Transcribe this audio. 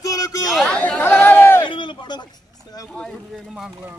5,000 మండలం.